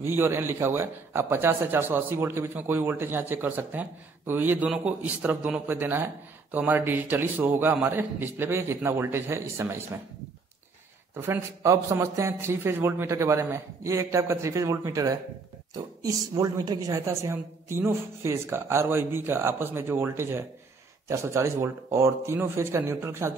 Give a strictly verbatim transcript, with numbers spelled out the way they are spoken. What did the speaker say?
We और N लिखा हुआ है। आप पचास से चार सौ अस्सी वोल्ट के बीच में कोई वोल्टेज यहाँ चेक कर सकते हैं। तो ये दोनों को इस तरफ दोनों पे देना है, तो हमारा डिजिटली शो होगा हमारे डिस्प्ले पे कितना वोल्टेज है इस समय इसमें। तो फ्रेंड्स अब समझते हैं three phase volt meter के बारे में। ये एक टाइप का three phase volt meter है। तो इस वोल्ट मीटर की सहायता से हम तीनों फेज का R Y B का आपस में जो वोल्टेज है चार सौ चालीस वोल्ट और तीनों फेज का न्यूट्रल के साथ।